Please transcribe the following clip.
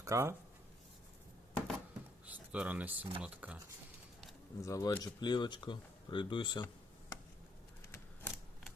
Лотка. Сторони 7 лотка. Заводжу плівочку, пройдуся.